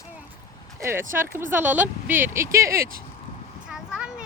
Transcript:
Evet. Evet, şarkımızı alalım. 1, 2, 3. Sallanmıyor.